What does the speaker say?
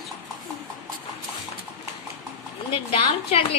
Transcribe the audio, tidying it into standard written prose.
இந்த dark chocolate.